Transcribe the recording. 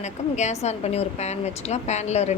வணக்கம். Case on பண்ணி ஒரு பேன் வச்சுக்கலாம். பேனில்